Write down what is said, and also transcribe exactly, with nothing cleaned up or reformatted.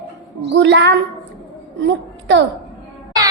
गुलाम मुक्त.